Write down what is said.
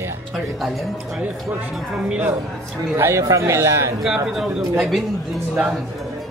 Are you Italian? Of course, I'm from Milan. Are you from Milan? Capital of the world. I've been in Milan.